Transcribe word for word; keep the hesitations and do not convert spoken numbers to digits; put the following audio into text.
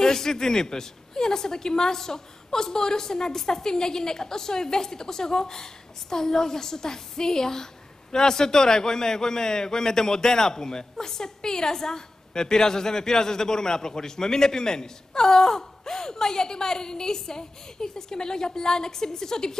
Εσύ την είπες. Για να σε δοκιμάσω, πώς μπορούσε να αντισταθεί μια γυναίκα τόσο ευαίσθητη όπως εγώ στα λόγια σου τα θεία. Άσε τώρα, εγώ είμαι, εγώ είμαι, εγώ είμαι ντεμοντέ να πούμε. Μα σε πείραζα. Με πείραζες, δεν με πείραζες, δεν μπορούμε να προχωρήσουμε. Μην επιμένεις. Ω, μα γιατί μ' αρνείσαι. Ήρθες και με λόγια απλά να ξύπνησες ό,τι πιο